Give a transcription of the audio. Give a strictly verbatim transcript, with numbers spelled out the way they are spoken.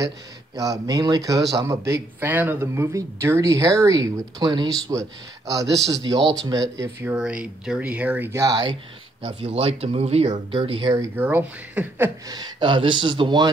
Uh, mainly 'cause I'm a big fan of the movie Dirty Harry with Clint Eastwood. Uh, this is the ultimate if you're a Dirty Harry guy. Now, if you like the movie or Dirty Harry girl, uh, this is the one.